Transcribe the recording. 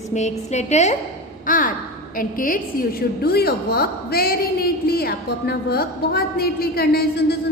Makes letter R. And kids, you should do your work very neatly. आपको अपना work बहुत neatly करना है, सुंदर।